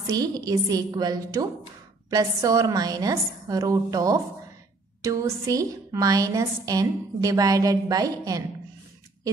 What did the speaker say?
C is equal to plus or minus root of 2c minus n divided by n.